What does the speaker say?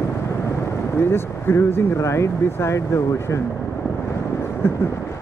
We're just cruising right beside the ocean.